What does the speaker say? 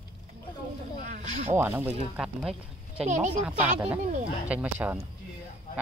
អូអាហ្នឹងបើយើងកាត់មិនចេញមកស្អាតស្អាតទៅណាចេញមកច្រើន។